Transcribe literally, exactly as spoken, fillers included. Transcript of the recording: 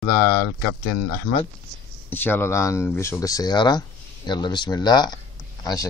هذا الكابتن أحمد، إن شاء الله الآن بيسوق السيارة. يلا بسم الله. عشان.